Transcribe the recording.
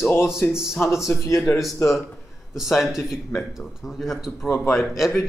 All since hundreds of years there is the scientific method. You have to provide evidence.